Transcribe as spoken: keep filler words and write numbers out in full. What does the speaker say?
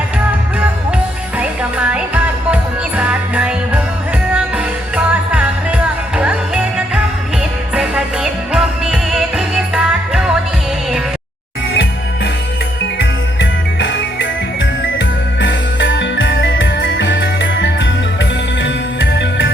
เมืองหุงให้กะหมายมาดมุ่งอีสานให้หุ่งเฮืองก่อสร้างเรื่องเมืองเหตุกระทำผิด เศรษฐกิจพวกดีที่อีสานเฮานี้